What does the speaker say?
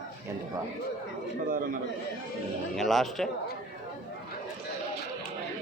ఎంత? 16.5. ఇంకా లాస్ట్?